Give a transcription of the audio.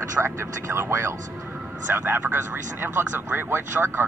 Attractive to killer whales. South Africa's recent influx of great white shark.